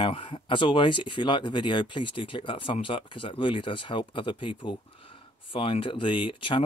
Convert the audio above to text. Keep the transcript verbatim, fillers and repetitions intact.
Now, as always, if you like the video, please do click that thumbs up, because that really does help other people find the channel.